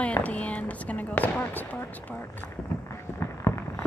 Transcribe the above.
At the end, it's gonna go spark, spark, spark.